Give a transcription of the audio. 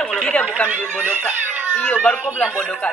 Tidak, bukan bodoh, Kak. Iyo, baru kau bilang bodoh, Kak.